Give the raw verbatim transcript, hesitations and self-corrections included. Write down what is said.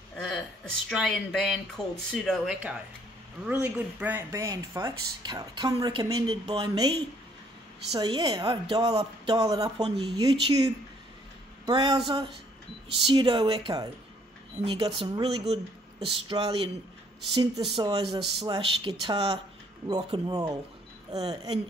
Uh, Australian band called Pseudo Echo. A really good band, folks. Come recommended by me. So yeah, I dial up, dial it up on your YouTube browser, Pseudo Echo, and you got some really good Australian synthesizer slash guitar rock and roll. Uh, and.